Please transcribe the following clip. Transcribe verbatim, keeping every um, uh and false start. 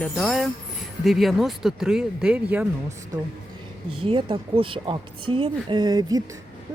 Виглядає дев'яносто три дев'яносто. Є також акції е, від.